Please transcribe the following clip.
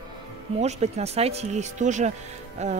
Может быть, на сайте есть тоже.